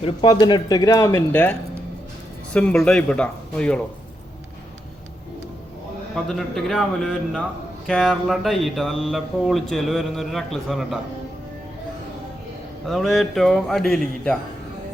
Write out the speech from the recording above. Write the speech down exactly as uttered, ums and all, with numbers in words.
ഒരു പതിനെട്ട് ഗ്രാമിന്റെ simple type കേട്ടാ, നോക്കിക്കോളൂ. പതിനെട്ട് ഗ്രാമിൽ വരുന്ന കേരള ഡൈ ഇട്ടാ, നല്ല പോളിച്ചയിൽ വരുന്ന ഒരു നെക്ലസ് ആണ് കേട്ടാ. അത് നമ്മൾ ഏറ്റവും അടിയിലേക്ക്.